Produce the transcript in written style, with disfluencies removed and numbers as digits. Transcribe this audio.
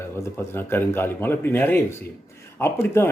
வந்து பார்த்திங்கன்னா கருங்காலி மாலை, இப்படி நிறைய விஷயம். அப்படி தான்.